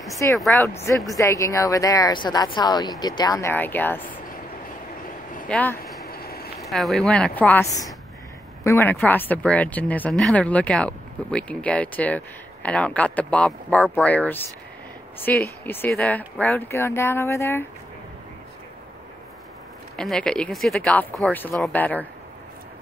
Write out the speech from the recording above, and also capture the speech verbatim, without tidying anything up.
I see a road zigzagging over there, so that's how you get down there, I guess. Yeah. Uh, we went across, we went across the bridge, and there's another lookout we can go to. I don't got the bob barbed wires. See, you see the road going down over there? And they got, you can see the golf course a little better.